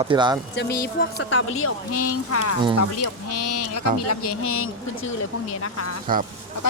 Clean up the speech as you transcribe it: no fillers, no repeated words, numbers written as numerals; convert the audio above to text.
ที่ร้าน จะมีพวกสตรอเบอรี่อบแห้งค่ะ อืม สตรอเบอรี่อบแห้ง แล้วก็มีลำไยแห้งขึ้นชื่อเลยพวกนี้นะคะ ครับ แล้วก็